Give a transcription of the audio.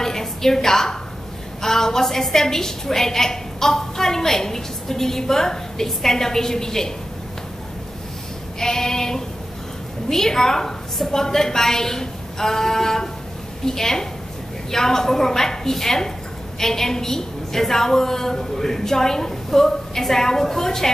It as IRDA, was established through an act of parliament, which is to deliver the Iskandar Malaysia vision. And we are supported by PM, Yang Amat Berhormat PM and MB as our co-chairman.